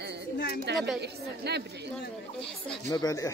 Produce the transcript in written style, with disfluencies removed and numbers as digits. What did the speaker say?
نعم. نبع الإحسان. نبع الإحسان. نبع.